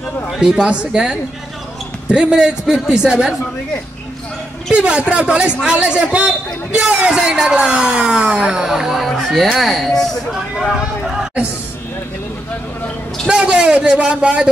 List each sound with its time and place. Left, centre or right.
0.3 s a man's voice: centre
4.7 s a man's voice: centre
10.7 s a man's voice: centre
13.3 s a man's voice: centre